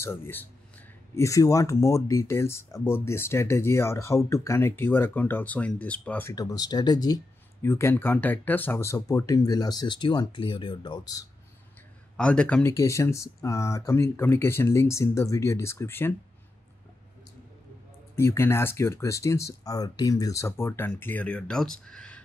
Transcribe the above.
Service. If you want more details about this strategy or how to connect your account also in this profitable strategy, you can contact us. Our support team will assist you and clear your doubts. All the communication links in the video description. You can ask your questions. Our team will support and clear your doubts.